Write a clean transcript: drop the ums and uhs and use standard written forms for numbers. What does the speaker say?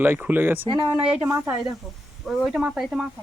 সেলাই খুলে গেছে। না না, এইটা মাথায় দেখো, ওইটা মাথা, এটা মাথা।